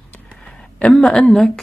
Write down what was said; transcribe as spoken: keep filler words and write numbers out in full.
إما أنك.